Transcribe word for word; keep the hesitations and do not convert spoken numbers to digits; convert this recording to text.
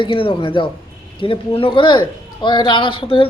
কিনে দাও, ওখানে যাও, কিনে পূর্ণ করে ও এটা আনার সাথে সাথে।